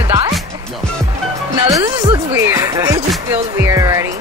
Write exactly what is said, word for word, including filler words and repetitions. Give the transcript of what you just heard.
That? No. No, this just looks weird. It just feels weird already.